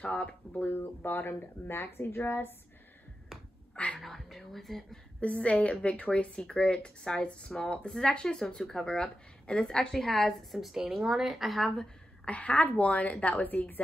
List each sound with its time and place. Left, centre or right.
0.0 s speech: left
0.6 s a woman's voice: left
3.7 s speech: left
4.0 s speech: centre
5.2 s a woman's voice: left
10.5 s speech: centre
12.3 s a woman's voice: left